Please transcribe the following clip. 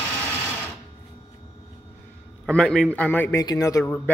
I might make another